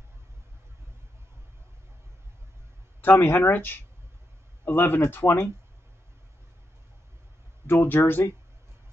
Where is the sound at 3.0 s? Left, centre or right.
Left.